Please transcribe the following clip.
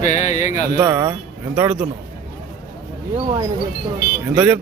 ఏం కాదు. ఎంత అడుగుతున్నావు? ఎంత?